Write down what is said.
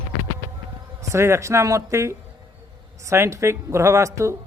Shri Dakshinamurthy scientific Gruhavastu.